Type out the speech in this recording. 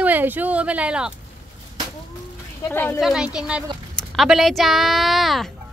ไม่ชู่ไม่เป็นไรหรอก ใส่เสื้อในเกงในไปก่อน เอาไปเลยจ้า